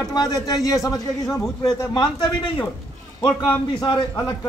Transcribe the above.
कटवा देते हैं ये समझ के कि इसमें भूत प्रेत है, मानते भी नहीं और काम भी सारे अलग।